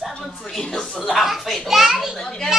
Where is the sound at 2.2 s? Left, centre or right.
Centre.